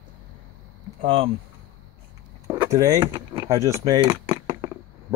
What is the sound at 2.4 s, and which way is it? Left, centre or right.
Speech, centre.